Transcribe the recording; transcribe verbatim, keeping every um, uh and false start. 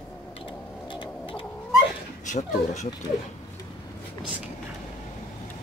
شطورة شطورة مسكينة.